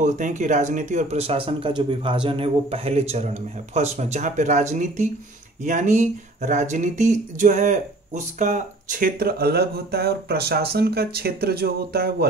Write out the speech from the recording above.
बोलते हैं कि राजनीति और प्रशासन का जो विभाजन है वो पहले चरण में है, फर्स्ट में, जहां पे राजनीति यानी राजनीति जो है उसका क्षेत्र अलग होता है और प्रशासन का क्षेत्र जो होता है वो।